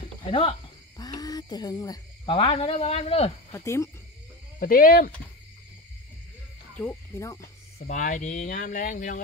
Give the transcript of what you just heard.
ไอ้เนาะ ป้าแต่หึงเลย ปลาวานมาเด้อ ปลาวานมาเด้อ ปลาติ้ม ปลาติ้ม จุพี่น้อง สบายดียามแลงพี่น้อง